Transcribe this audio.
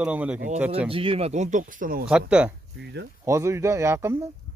Assalomu alaykum. Charchamang. 20, 19 ta novvos. Qayerda? Uyda. Hozir uyda yaqinmi?